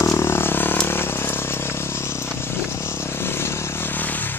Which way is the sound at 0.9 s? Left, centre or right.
Left.